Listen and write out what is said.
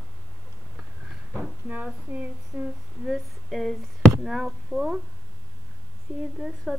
Now since this is now full, see this what